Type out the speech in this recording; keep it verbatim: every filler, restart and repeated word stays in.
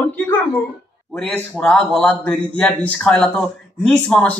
কি করবো? ওরে সোরা, গলার দড়ি দিয়া বিষ খাওয়াইলা তো নিস মানসিক।